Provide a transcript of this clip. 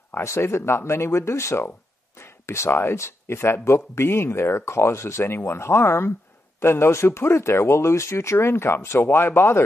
I say that not many would do so. Besides, if that book being there causes anyone harm, then those who put it there will lose future income, so why bother?